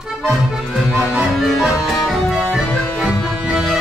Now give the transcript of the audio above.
(no speech)